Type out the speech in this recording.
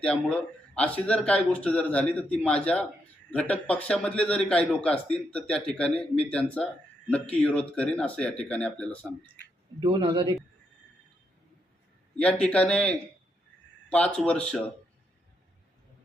त्यामुळं अशी जर काय गोष्ट जर झाली तर ती माझ्या घटक पक्षामधले जरी काही लोक असतील तर त्या ठिकाणी मी त्यांचा नक्की विरोध करीन, असं या ठिकाणी आपल्याला सांगतो. 2001 या ठिकाणी 5 वर्ष.